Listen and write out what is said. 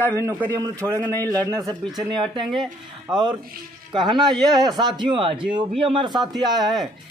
भी नौकरी हम लोग छोड़ेंगे नहीं, लड़ने से पीछे नहीं हटेंगे। और कहना यह है साथियों, जो भी हमारे साथी आए हैं।